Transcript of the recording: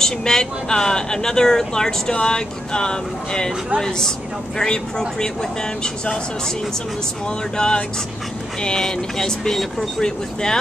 She met another large dog and was very appropriate with them. She's also seen some of the smaller dogs and has been appropriate with them.